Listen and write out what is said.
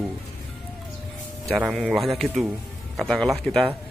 Cara mengolahnya gitu. Katakanlah kita